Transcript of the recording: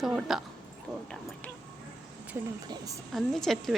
తోట. తోట అన్నమాట. చూడండి ఫ్రెండ్స్. అన్ని చెట్లు.